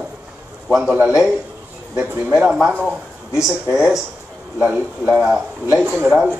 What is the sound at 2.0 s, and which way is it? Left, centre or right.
Speech, centre.